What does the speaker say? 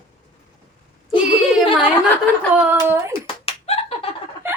মায়ের নতুন ফোন।